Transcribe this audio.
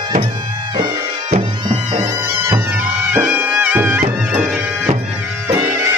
(no speech)